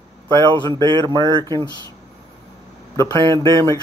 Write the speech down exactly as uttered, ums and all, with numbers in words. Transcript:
thousand dead Americans. The pandemic.